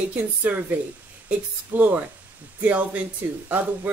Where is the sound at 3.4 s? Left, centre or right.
Right.